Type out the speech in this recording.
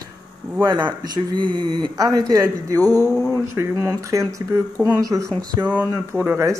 Voilà, je vais arrêter la vidéo. Je vais vous montrer un petit peu comment je fonctionne pour le reste.